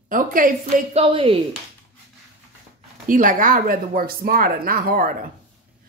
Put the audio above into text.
Okay, Flick, go ahead. He like, I'd rather work smarter, not harder.